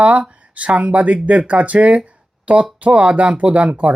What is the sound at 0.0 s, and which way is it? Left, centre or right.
Speech, right.